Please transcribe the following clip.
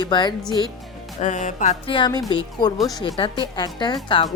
এবার যে পাত্রে আমি বেক করব সেটাতে একটা কাগজ।